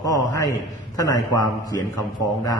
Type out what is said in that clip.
ก็ให้ทนายความเขียนคำฟ้องได้